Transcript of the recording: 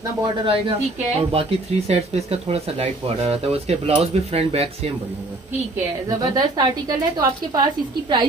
इतना बॉर्डर आएगा, ठीक है। और बाकी 3 साइड्स पे इसका थोड़ा सा लाइट बॉर्डर आता है। उसके ब्लाउज भी front back same बना हुआ है। ठीक है, जबरदस्त आर्टिकल है। तो आपके पास इसकी प्राइस?